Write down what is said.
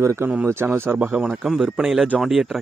அனைவருக்கும் நமது சேனல் சார்பாக வணக்கம். விற்பனையில் ஜாண்டியர்.